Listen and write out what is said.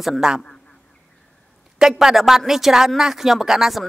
សន្តាប់កិច្ចបដិបត្តិនេះច្រើនណាស់ខ្ញុំប្រកាសណា។